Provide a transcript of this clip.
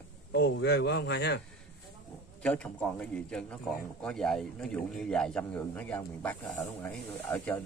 Ồ, ghê quá ông hai ha. Chết không còn cái gì trơn, nó còn có vài, nó dụ như vài trăm người nó ra miền Bắc ở ngoài, ở trên.